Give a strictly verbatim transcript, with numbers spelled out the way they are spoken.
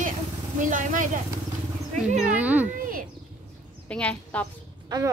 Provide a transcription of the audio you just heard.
มีรอยไหม้ด้วย อื้อหือ เป็นไง ตอบ อร่อย.